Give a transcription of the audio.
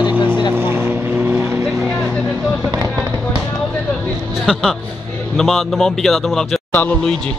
Numai un pic, dat drumul la lui Luigi.